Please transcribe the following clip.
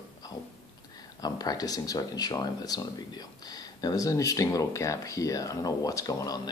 I'm practicing so I can show him. That's not a big deal. Now there's an interesting little gap here. I don't know what's going on there.